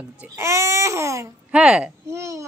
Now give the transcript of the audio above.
হ্যাঁ। হ্যাঁ।